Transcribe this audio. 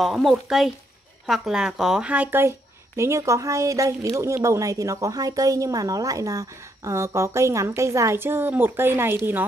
Có một cây hoặc là có hai cây. Nếu như có hai đây, ví dụ như bầu này thì nó có hai cây nhưng mà nó lại là có cây ngắn cây dài, chứ một cây này thì nó.